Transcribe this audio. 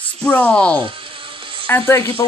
Sprawl! And thank you for